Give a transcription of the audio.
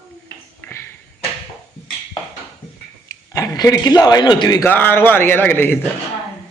खिडकी लावाय नव्हती, गार वार यायला लागले इथं.